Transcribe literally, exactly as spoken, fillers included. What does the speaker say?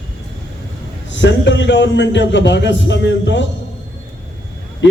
Central government యొక్క భాగస్వామ్యంతో.